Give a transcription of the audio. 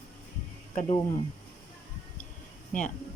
กระดุม เนี่ย